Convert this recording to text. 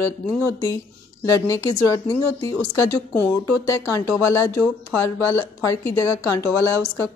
नहीं होती, लड़ने की ज़रूरत नहीं होती। उसका जो कोट होता है कांटों वाला, जो फर वाला, फर की जगह कांटों वाला उसका।